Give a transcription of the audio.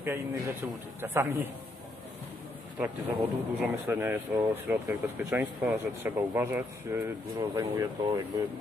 Innych rzeczy uczyć czasami. W trakcie zawodów dużo myślenia jest o środkach bezpieczeństwa, że trzeba uważać. Dużo zajmuje to jakby.